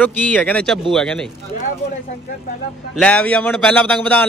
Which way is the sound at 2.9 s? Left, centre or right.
Centre.